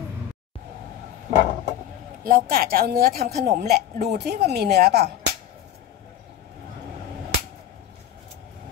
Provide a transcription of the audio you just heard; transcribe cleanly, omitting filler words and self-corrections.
เรากะจะเอาเนื้อทำขนมแหละดูที่ว่ามีเนื้อเปล่า